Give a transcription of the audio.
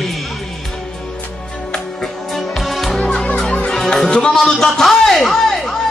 Pentru mama lui tataie!